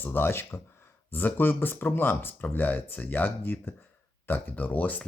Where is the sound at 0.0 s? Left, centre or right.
Left.